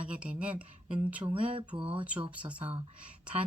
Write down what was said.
되는 은총을 부어 주옵소서.